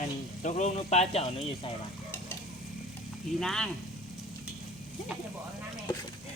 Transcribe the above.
อันตกลงหนูป้าเจ้าหนูอยู่ใส่วะ พี่นาง จะบอกนะแม่